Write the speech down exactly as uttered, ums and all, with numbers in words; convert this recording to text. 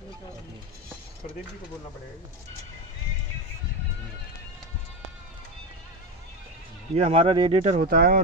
प्रदीप जी को बोलना पड़ेगा। ये हमारा रेडिएटर होता है।